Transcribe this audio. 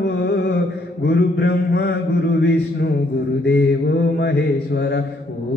గురు బ్రహ్మ గురు Vishnu గురుదేవో Maheshwara. ఓ.